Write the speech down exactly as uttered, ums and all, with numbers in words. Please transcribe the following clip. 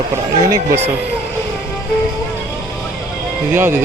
Unique bus. ಇದು ಯಾವ್ದಿದು?